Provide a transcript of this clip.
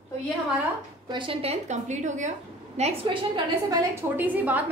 तो ये हमारा question 10th complete हो गया। नेक्स्ट क्वेश्चन करने से पहले एक छोटी सी बात।